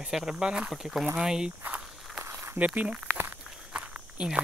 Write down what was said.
Se resbalan porque como hay de pino. Y nada.